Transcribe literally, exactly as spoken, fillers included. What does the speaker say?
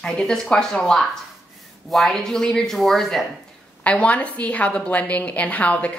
I get this question a lot. Why did you leave your drawers in? I wanna see how the blending and how the